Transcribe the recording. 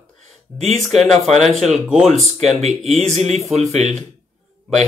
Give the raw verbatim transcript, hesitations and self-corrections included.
These kind of financial goals can be easily fulfilled by.